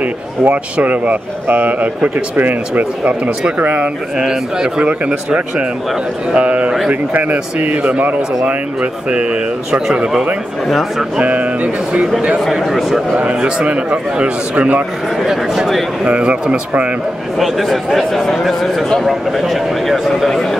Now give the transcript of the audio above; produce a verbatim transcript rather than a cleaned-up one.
Watch sort of a, a, a quick experience with Optimus look around, and if we look in this direction, uh, we can kind of see the models aligned with the structure of the building. Yeah. And in just a minute, oh, there's Grimlock. There's Optimus Prime. Well, this is this is this is in the wrong dimension, but yes, it does.